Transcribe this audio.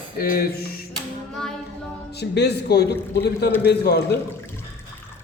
Naylon. Şimdi bez koyduk. Burada bir tane bez vardı.